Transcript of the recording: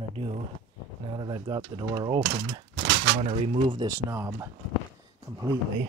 To do, now that I've got the door open, I'm going to remove this knob completely.